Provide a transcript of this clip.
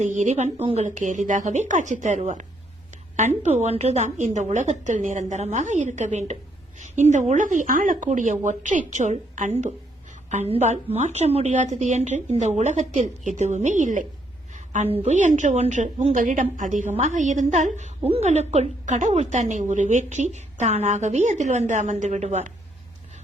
இறைவன் உங்களுக்கு எளிதாகவே காட்சி தருவார். அன்பு ஒன்றுதான் இந்த உலகத்தில் நிரந்தரமாக இருக்க வேண்டும். இந்த உலகை ஆளக்கூடிய ஒற்றை சொல் அன்பு. அன்பால் மாற்ற முடியாதது என்று இந்த உலகத்தில் எதுவுமே இல்லை. அன்பு என்ற ஒன்று உங்களிடம் அதிகமாக இருந்தால் உங்களுக்குள் கடவுள் தன்னை உருவேற்றி தானாகவே அதில் வந்து அமர்ந்து விடுவார்.